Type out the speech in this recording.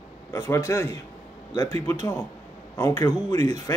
That's what I tell you. Let people talk. I don't care who it is.